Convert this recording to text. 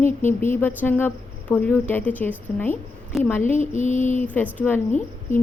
బీభత్సంగా పొల్యూట్ అయితే చేస్తున్నాయి. మళ్ళీ ఈ ఫెస్టివల్ని.